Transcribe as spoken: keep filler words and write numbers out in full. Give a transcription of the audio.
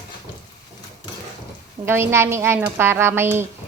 Gawin namin ano para may.